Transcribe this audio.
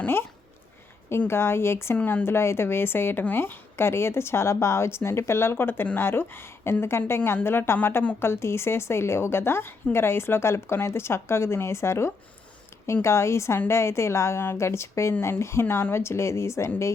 ఇంకా ఈ ఎగ్స్ని అందులో అయితే వేసేయటమే. కర్రీ అయితే చాలా బాగా వచ్చిందండి. పిల్లలు కూడా తిన్నారు. ఎందుకంటే ఇంక అందులో టమాటా ముక్కలు తీసేసే లేవు కదా, ఇంకా రైస్లో కలుపుకొని అయితే చక్కగా తినేశారు. ఇంకా ఈ సండే అయితే ఇలా గడిచిపోయిందండి. నాన్ వెజ్ లేదు ఈ సండే.